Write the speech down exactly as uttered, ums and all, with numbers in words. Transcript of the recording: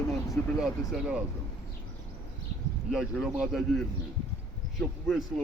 Нам зібратися разом, як громада вірних, щоб висловити.